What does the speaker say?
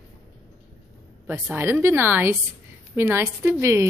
Poseidon, be nice. Be nice to the bee.